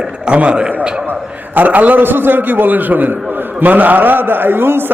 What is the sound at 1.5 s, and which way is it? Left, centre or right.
A man's voice, right.